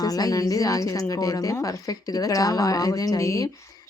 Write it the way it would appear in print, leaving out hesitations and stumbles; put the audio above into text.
చేశానండి. రాగి సంగటి అయితే పర్ఫెక్ట్ గా చాలా బాగా వచ్చాయి.